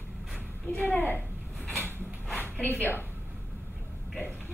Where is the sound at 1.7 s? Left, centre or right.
Left.